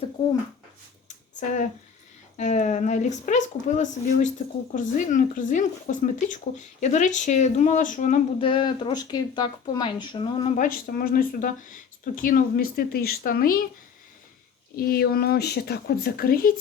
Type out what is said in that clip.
Таку, це на AliExpress купила собі ось таку корзину, корзинку, косметичку. Я, до речі, думала, що вона буде трошки так поменше. Ну, воно, бачите, можна сюди спокійно вмістити і штани, і воно ще так от закриться.